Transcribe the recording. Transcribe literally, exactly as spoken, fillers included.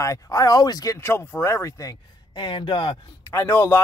I always get in trouble for everything. And uh, I know a lot.